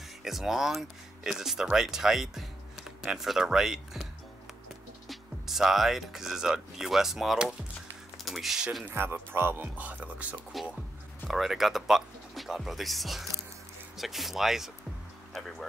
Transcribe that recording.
As long as it's the right type and for the right side, because it's a US model, and we shouldn't have a problem. Oh, that looks so cool. All right, I got the box. Oh my god, bro, these it's like flies everywhere.